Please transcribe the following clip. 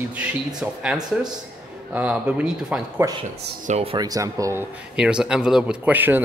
Sheets of answers, but we need to find questions. So, for example, here's an envelope with question.